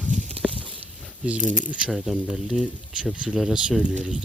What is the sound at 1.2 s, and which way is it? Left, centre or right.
Speech, right.